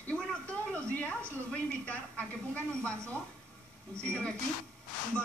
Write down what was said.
Y bueno, todos los días los voy a invitar a que pongan un vaso. ¿Sí se ve aquí? Un vaso.